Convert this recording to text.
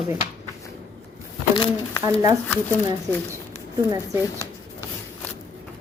চলুন আর লাস্ট দুটো message, two message.